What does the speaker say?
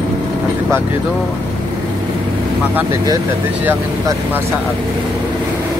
Tadi pagi itu makan dikit, jadi siang ini tadi masak.